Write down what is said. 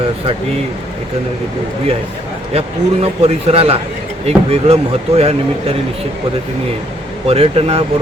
साठी एकंदरीत इथे उभी आहे. या पूर्ण परिसराला एक वेगळं महत्त्व या निमित्ताने निश्चित पद्धतीने पर्यटनाबरोबर.